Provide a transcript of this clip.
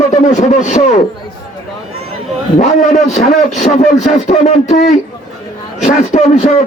অন্যতম সদস্য, বাংলাদেশ সাবেক সফল স্বাস্থ্যমন্ত্রী, স্বাস্থ্য বিষয়ক।